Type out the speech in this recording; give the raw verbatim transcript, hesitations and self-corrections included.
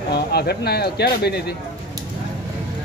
આ ઘટના ક્યારે બની હતી?